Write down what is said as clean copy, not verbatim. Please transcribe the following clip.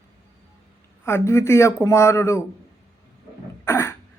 అద్వితీయ కుమారుడు.